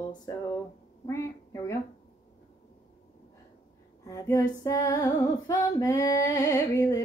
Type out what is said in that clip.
So here we go. Have yourself a merry little